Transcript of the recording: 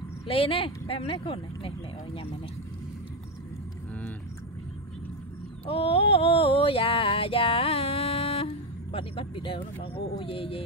លេនេះបែបនេះកូននេះម៉ែអើយញ៉ាំនេះអូអូយ៉ាយ៉ាបាត់នេះបាត់ពីដើមបងអូអូយេយេ។